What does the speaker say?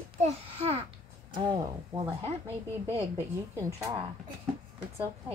The hat. Oh, well, the hat may be big, but you can try. It's okay.